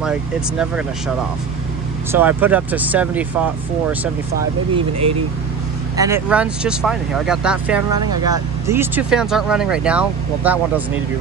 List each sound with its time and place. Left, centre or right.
0.0 s speech: centre
2.1 s speech: centre
4.7 s speech: centre